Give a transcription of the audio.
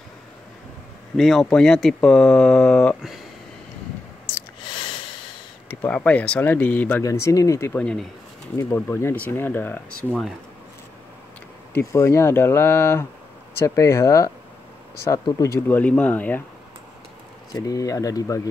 Ini Oppo-nya tipe apa ya? Soalnya di bagian sini nih tipenya nih. Ini baut-bautnya di sini ada semua ya. Tipenya adalah CPH 1725 ya. Jadi ada di bagian.